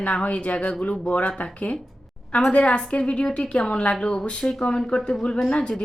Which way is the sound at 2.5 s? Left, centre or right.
Left.